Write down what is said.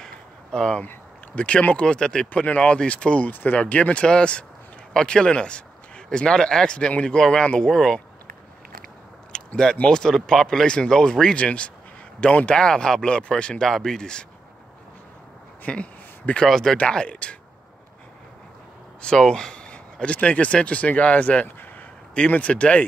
The chemicals that they put in all these foods that are given to us are killing us. It's not an accident when you go around the world that most of the population of those regions don't die of high blood pressure and diabetes because their diet. So I just think it's interesting, guys, that even today,